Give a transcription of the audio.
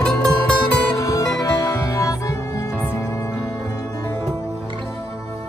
(no speech)